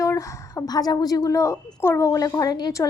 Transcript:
ওর ভাজাভুজিগুলো করবো বলে ঘরে নিয়ে চলে।